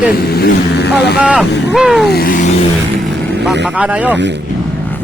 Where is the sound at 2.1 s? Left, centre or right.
Left.